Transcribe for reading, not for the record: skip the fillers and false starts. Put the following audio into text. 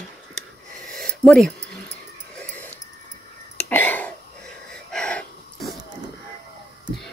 머리.